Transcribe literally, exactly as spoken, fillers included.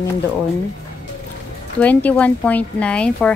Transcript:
Doon. twenty-one point nine, four.